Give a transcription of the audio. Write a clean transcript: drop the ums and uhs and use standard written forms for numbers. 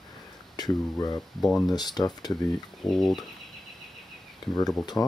to bond this stuff to the old convertible top.